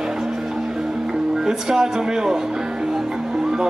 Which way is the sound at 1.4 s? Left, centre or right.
Centre.